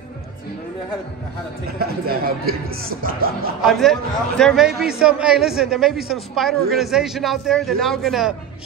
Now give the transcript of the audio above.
You know what I mean? I had to take up How big this There may be some, hey, listen, there may be some spider organization out there that now gonna.